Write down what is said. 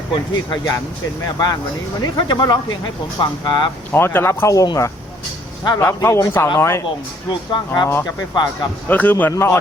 คนที่ขยันเป็นแม่บ้านวันนี้เขาจะมาร้องเพลงให้ผมฟังครับ อ๋อจะรับเข้าวงเหรอ ถ้า รับเข้าวงสาวน้อย รับเข้าวงถูกต้องครับ อ๋อ จะไปฝากกับ ก็คือเหมือนมาออ